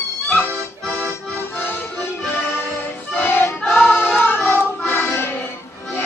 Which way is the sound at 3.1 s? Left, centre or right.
Left.